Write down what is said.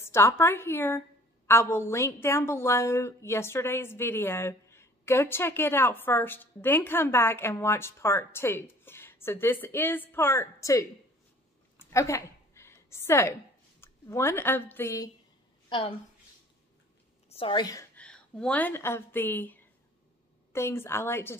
Stop right here. I will link down below yesterday's video. Go check it out first, then come back and watch part two. So this is part two. Okay, so one of the things I like to